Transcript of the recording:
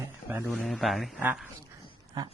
มาดูในปากดิอะ